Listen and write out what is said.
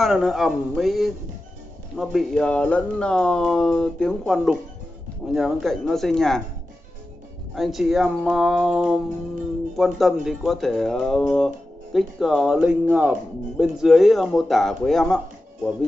Là nó ầm ĩ, nó bị lẫn tiếng khoan đục nhà bên cạnh nó xây nhà. Anh chị em quan tâm thì có thể kích link ở bên dưới mô tả của em á, của.